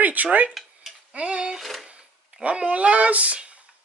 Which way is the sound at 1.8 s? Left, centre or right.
Right.